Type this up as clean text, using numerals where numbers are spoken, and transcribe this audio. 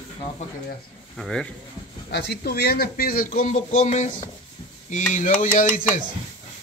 No, para que veas. A ver. Así tú vienes, pides el combo, comes y luego ya dices,